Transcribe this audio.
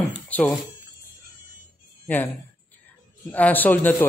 So, yan. Sold na to.